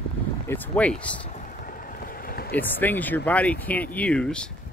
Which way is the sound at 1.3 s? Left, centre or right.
Left.